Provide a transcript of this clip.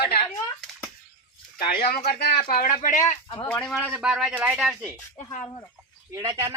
તાળીઓમાં કરતા આ પાવડા પડ્યા, આમ પોણી વાળા છે, 12 વાગે લાઈટ આવશે. એ હારું હેડો. એડા ચાર.